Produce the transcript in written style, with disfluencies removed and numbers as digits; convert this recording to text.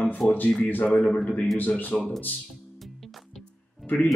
14 GB is available to the user, so that's pretty